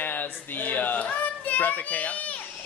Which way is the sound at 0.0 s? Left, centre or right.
Left.